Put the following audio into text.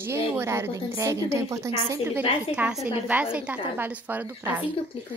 Dia e o horário da entrega, então é importante sempre verificar se ele vai aceitar trabalhos fora do prazo.